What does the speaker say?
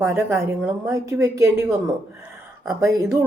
പല കാര്യങ്ങളും മാറ്റി വെക്കേണ്ടി വന്നു. അപ്പം ഇത്.